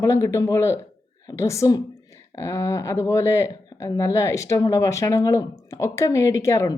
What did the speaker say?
ശമ്പളം കിട്ടുമ്പോൾ ഡ്രസ്സും അതുപോലെ നല്ല ഇഷ്ടമുള്ള ഭക്ഷണങ്ങളും ഒക്കെ മേടിക്കാറുണ്ട്.